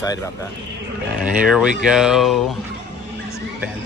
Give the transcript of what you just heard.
Excited about that. And here we go.